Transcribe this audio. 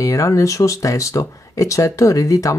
Nera nel suo testo, eccetto Eredità.